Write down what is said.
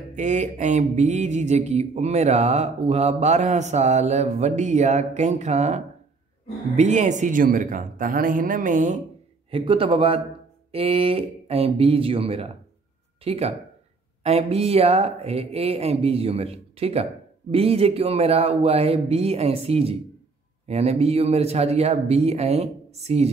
اي ۽ بي جي جيڪي عمر آ اها 12 سال وڏي آ ڪنهن کان؟ بي ۽ سي جي عمر کان. ته هاڻي هن ۾ هڪ ته بابا اي ۽ بي جي عمر آ، ٺيڪ آ، ۽ ٻي آ اي ۽ بي جي عمر، ٺيڪ آ. ٻي جيڪي عمر آ اها آهي بي ۽ سي جي، يعني ٻي عمر ڇا جي آ؟ بي ۽ سي جي.